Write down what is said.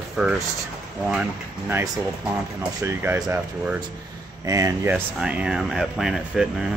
First one, nice little pump, and I'll show you guys afterwards. And yes, I am at Planet Fitness.